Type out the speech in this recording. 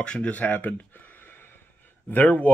Auction just happened. There